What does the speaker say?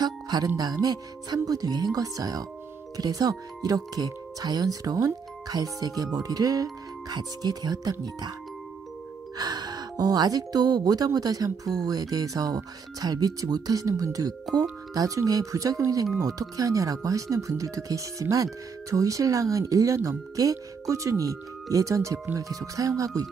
바른 다음에 3분 후에 헹궜어요. 그래서 이렇게 자연스러운 갈색의 머리를 가지게 되었답니다. 아직도 모다모다 샴푸에 대해서 잘 믿지 못하시는 분도 있고 나중에 부작용이 생기면 어떻게 하냐라고 하시는 분들도 계시지만 저희 신랑은 1년 넘게 꾸준히 예전 제품을 계속 사용하고